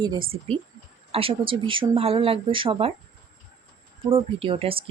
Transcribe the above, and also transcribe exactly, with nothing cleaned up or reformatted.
Recipe. আশা করছি ভীষণ ভালো লাগবে সবার। পুরো ভিডিওটা।